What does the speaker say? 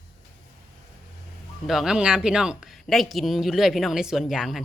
ดอกงามๆ พี่น้อง ได้กินอยู่เรื่อยพี่น้องในสวนยางหั่น